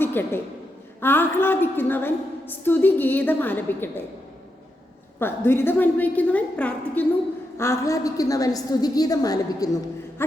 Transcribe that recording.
പ്രാർത്ഥിക്കട്ടെ, ആഹ്ലാദിക്കുന്നവൻ സ്തുതിഗീതം ആലപിക്കട്ടെ. ദുരിതം അനുഭവിക്കുന്നവൻ പ്രാർത്ഥിക്കുന്നു, ആഹ്ലാദിക്കുന്നവൻ സ്തുതിഗീതം ആലപിക്കുന്നു.